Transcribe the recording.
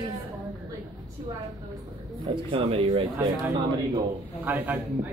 Like two out of those words. That's comedy right there. Comedy gold.